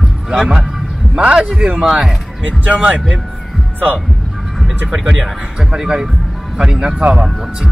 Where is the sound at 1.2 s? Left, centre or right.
Right.